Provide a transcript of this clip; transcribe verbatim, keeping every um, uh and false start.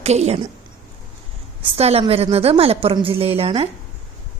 K ആണ്. സ്ഥലം വരുന്നത് മലപ്പുറം ജില്ലയിലാണ്.